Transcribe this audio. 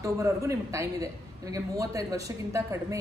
ಅಕ್ಟೋಬರ್ವರೆಗೂ ನಿಮ್ಗೆ ಟೈಮ್ ಇದೆ. ನಿಮಗೆ 35 ವರ್ಷಕ್ಕಿಂತ ಕಡಿಮೆ.